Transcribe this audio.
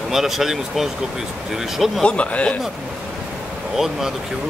Mara, šalji mu sponzorsko pismo. Ti vidiš odmah? Odmah, e. Odmah. Pa odmah dok je vruće.